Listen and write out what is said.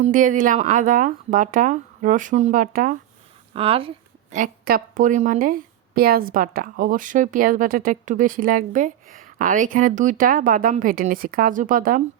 দিয়ে দিলাম আদা বাটা, রসুন বাটা আর 1 কাপ পরিমাণে পেঁয়াজ বাটা। অবশ্যই পেঁয়াজ বাটাটা একটু বেশি লাগবে। আর এখানে 2টা বাদাম ভেটে নিয়েছি, কাজু বাদাম।